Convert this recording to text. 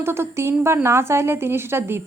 অন্তত তিনবার না চাইলে তিনি সেটা দিতেন।